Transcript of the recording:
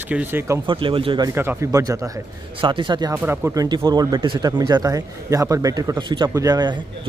इसकी वजह से कंफर्ट लेवल जो है गाड़ी का काफ़ी बढ़ जाता है। साथ ही साथ यहाँ पर आपको 24 volt battery setup मिल जाता है। यहाँ पर battery cut off switch आपको दिया गया है।